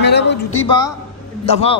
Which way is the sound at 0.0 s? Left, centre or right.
Left.